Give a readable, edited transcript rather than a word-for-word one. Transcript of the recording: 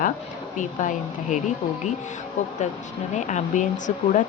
ಪೀಪಾಯಿ ಅಂತ ಹೇಳಿ ಹೋದ ತಕ್ಷಣವೇ ಆ್ಯಂಬಿಯನ್ಸು ಕೂಡ.